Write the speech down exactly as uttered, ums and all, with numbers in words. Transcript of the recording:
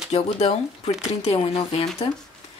De algodão por trinta e um reais e noventa centavos.